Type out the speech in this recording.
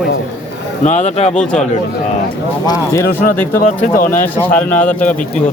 9,000 টাকা বলছে অলরেডি। যে রসুনটা দেখতে পাচ্ছেন তো অনায়াসে 9,500 টাকা বিক্রি হচ্ছে।